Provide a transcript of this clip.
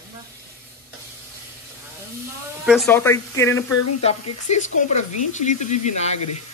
O pessoal tá querendo perguntar por que que vocês compram 20 litros de vinagre?